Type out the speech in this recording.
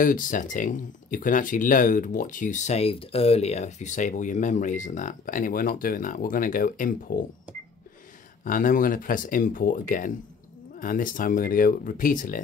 Load setting, you can actually load what you saved earlier if you save all your memories and that. But anyway, we're not doing that. We're going to go import, and then we're going to press import again, and this time we're going to go repeater list.